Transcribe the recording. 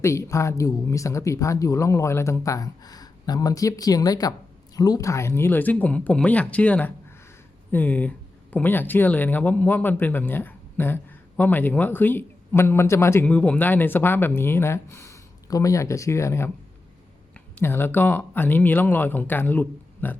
ติพาดอยู่ มีสังกติพาดอยู่ร่องรอยอะไรต่างๆนะมันเทียบเคียงได้กับรูปถ่ายอันนี้เลย ซึ่งผมไม่อยากเชื่อนะ เออผมไม่อยากเชื่อเลยนะครับว่ามันเป็นแบบเนี้ยนะว่าหมายถึงว่าเฮ้ยมันจะมาถึงมือผมได้ในสภาพแบบนี้นะ ก็ไม่อยากจะเชื่อนะครับ แล้วก็อันนี้มีร่องรอยของการหลุดนะ